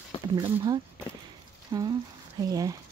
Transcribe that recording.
tùm lum hết. Đó, thì.